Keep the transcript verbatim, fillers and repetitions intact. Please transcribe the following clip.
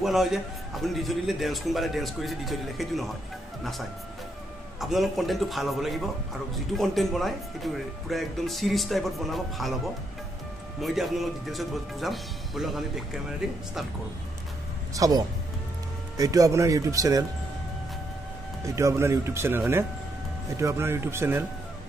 নহয় যে আপুনি দি থৈ দিলে, ডেন্স কোনোবা এটা ডেন্স কৰিছে, দি থৈ দিলে, সেইটো নহয়, নাচায়। আপোনালোকৰ কণ্টেণ্টটো ভাল হ'ব লাগিব আৰু যিটো কণ্টেণ্ট বনায় সেইটো পূৰা একদম চিৰিজ টাইপত বনাব, ভাল হ'ব। মই এতিয়া আপোনালোকক ডিটেইলছত বুজাম। ব'লক, আমি বেক কেমেৰা দি ষ্টাৰ্ট কৰোঁ। চাব, এইটো আপোনাৰ ইউটিউব চেনেল, এইটো আপোনাৰ ইউটিউব চেনেল, হয়নে? এইটো আপোনাৰ ইউটিউব চেনেল।